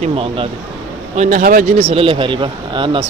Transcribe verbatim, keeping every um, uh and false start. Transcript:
মঙ্গা দি অন্য হাবা জিনিস হলে ফারিবা। আর।